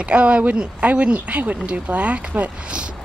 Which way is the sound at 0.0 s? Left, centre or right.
Right.